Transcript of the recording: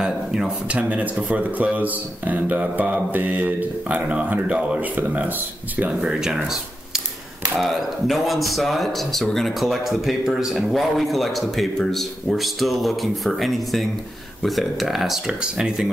At 10 minutes before the close, and Bob bid, I don't know, $100 for the mouse. He's feeling very generous. No one saw it, so we're going to collect the papers, and while we collect the papers, we're still looking for anything without the asterisks, anything.